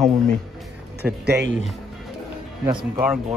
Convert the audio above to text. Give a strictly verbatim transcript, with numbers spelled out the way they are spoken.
Home with me today. We got some gargoyles.